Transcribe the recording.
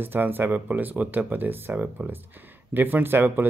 Rajasthan Cyber Police, Uttar Pradesh Cyber Police. Different cyber police.